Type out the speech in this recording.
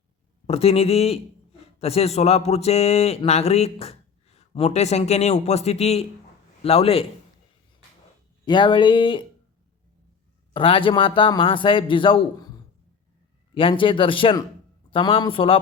प्रतिनिधी तसेच सोलापूरचे नागरिक मोठ्या संख्येने उपस्थिती लावले. यावेळी राजमाता माँसाहेब जिजाऊ यांचे दर्शन तमाम सोलापूर.